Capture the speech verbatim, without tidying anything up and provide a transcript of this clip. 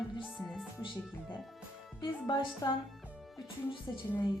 Bilirsiniz bu şekilde. Biz baştan üçüncü seçeneği.